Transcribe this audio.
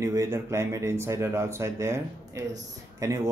Weather, climate inside or outside there? Yes. Can you